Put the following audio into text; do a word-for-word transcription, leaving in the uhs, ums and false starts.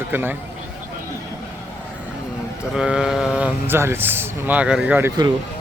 नाही. हम्म, तर अं, झालीच माघारी गाडी फिरवू.